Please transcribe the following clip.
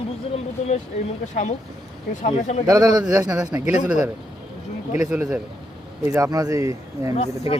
বুঝলাম প্রথমে এই মুখে শামুক, কিন্তু সামনে সামনে দাঁড়া দাঁড়া দাঁড়া, যাস না যাস না, গেলে চলে যাবে, গেলে চলে যাবে। এই যে আপনার যে যেটা দেখে।